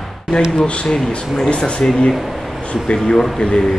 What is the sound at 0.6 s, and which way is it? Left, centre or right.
Speech, left.